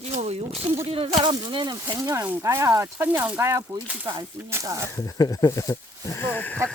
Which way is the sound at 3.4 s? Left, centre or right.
Right.